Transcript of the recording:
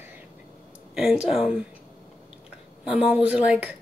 And my mom was like,